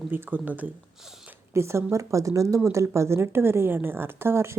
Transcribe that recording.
ആരംഭിക്കുന്നത്. ഡിസംബർ 11 മുതൽ 18 വരെയാണ് അർദ്ധവാർഷിക.